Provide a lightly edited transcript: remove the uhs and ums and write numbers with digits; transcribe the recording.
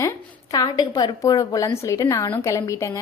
காட்டுக்கு பருப்பு போட போகலான்னு சொல்லிட்டு நானும் கிளம்பிட்டேங்க.